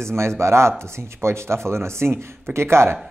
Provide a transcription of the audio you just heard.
Mais barato, se a gente pode estar falando assim, porque, cara,